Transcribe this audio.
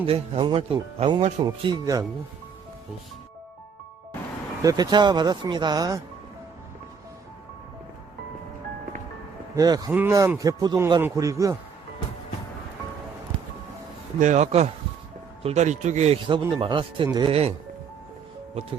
근데 아무 말씀 없으시더라고요. 네, 배차 받았습니다. 네, 강남 개포동 가는 콜이고요. 네, 아까 돌다리 이쪽에 기사분들 많았을 텐데 어떻게.